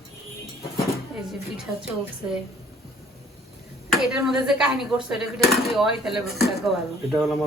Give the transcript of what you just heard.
এই যে পিঠা চলছে, এটার মধ্যে যে কাহিনী করছো, এটা পিঠা যদি হয় তাহলে ভাগ্য ভালো। এটা হলো আমার।